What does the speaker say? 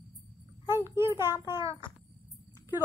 Hey, you down there. Get